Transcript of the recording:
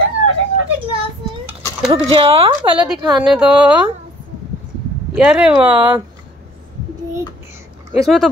रुक जाओ, पहले दिखाने दो। अरे वाह, इसमें तो।